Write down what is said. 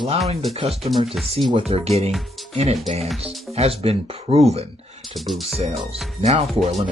Allowing the customer to see what they're getting in advance has been proven to boost sales. Now, for a limited